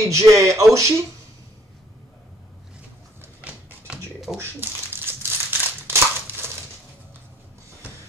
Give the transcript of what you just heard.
TJ Oshie. TJ Oshie.